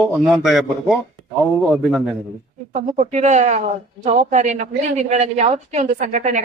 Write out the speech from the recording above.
ಹನುಮಂತಯ್ಯಪ್ಪರಿಗೂ ಅವ್ರಿಗೂ ಅಭಿನಂದನೆಗಳು. ತಮ್ಮ ಕೊಟ್ಟಿರೋ ಜವಾಬ್ದಾರಿಯನ್ನ ಮುಂದಿನ ದಿನಗಳಲ್ಲಿ ಯಾವ ರೀತಿ ಒಂದು ಸಂಘಟನೆ.